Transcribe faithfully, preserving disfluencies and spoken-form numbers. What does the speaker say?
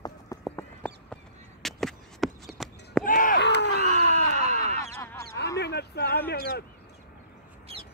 Аминат, аминат.